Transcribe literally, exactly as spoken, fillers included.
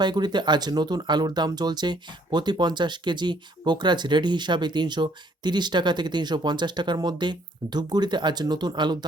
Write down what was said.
জলপাইগুড়িতে আজ নতুন আলুর দাম চলছে প্রতি পঞ্চাশ কেজি পোখরাজ রেডি হিসাবে তিনশো তিরিশ টাকা থেকে তিনশো পঞ্চাশ টাকার মধ্যে। ধূপগুড়িতে আজ নতুন আলুর দাম।